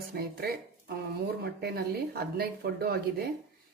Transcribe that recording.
ಸ್ನೇಹಿತರೆ, 3 ಮೊಟ್ಟೆನಲ್ಲಿ 15 ಪಡ್ಡು ಆಗಿದೆ.